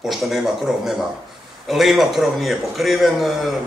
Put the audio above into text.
Pošto nema krov, nema lima, krov nije pokriven.